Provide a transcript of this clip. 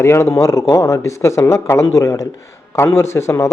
சரியானது மாதிரி இருக்கும். ஆனால் டிஸ்கஷன்னா கலந்துரையாடல், கான்வர்சேஷன்னா.